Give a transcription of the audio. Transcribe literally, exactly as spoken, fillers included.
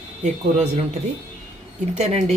ఎక్కువ రోజులు ఉంటుంది. ఇంతేనండి.